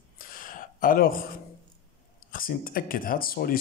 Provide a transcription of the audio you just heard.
Alors خصني نتأكد هاد.